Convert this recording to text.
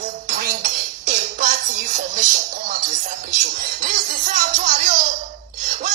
Bring a bad information come out to inside show. This is the same Atuari o. When